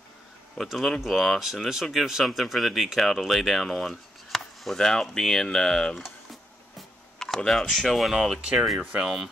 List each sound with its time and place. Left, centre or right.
0.6 s speech: centre
7.2 s speech: centre
8.4 s speech: centre